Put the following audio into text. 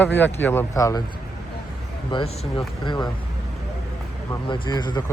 Jaki ja mam talent? Chyba jeszcze nie odkryłem. Mam nadzieję, że do